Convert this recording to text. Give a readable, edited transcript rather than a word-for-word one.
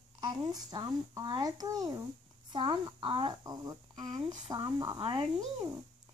and some are blue. Some are old and some are new.